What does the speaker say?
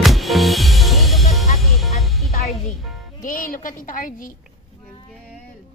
Gay, look at Ate, at Tita RG. Gay, look at Tita RG.